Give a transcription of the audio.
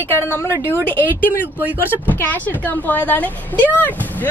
നമ്മൾ dude ATM പോയി കുറച്ച് ക്യാഷ് എടുക്കാൻ പോയതാണ്. ഡ്യൂഡ്.